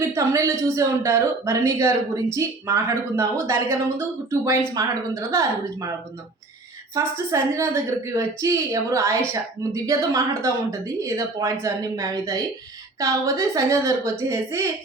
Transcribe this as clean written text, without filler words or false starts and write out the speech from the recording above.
మీరు థంబ్నెయిల్లో చూసే ఉంటారు, భరణి గారి గురించి మాట్లాడుకుందాము. దానికన్నా ముందు 2 పాయింట్స్ మాట్లాడుకున్న తర్వాత దాని గురించి మాట్లాడుకుందాం. ఫస్ట్ సంజన దగ్గరికి వచ్చి ఎవరు ఆయేష దివ్యతో మాట్లాడుతూ ఉంటుంది, ఏదో పాయింట్స్ అన్నీ అవుతాయి. కాకపోతే సంజన దగ్గరకు వచ్చేసి